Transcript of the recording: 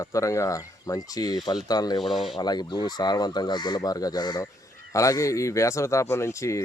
సత్వరంగా మంచి ఫలితాలను ఇవ్వడం, అలాగే భూమి సారవంతంగా గుల్లబారుగా జరగడం, అలాగే ఈ వేసవి తాపం నుంచి.